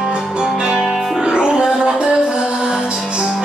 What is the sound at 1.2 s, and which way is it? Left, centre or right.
Music, right.